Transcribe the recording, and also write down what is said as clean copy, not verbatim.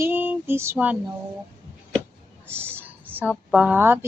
This one, no. Sa Bobby.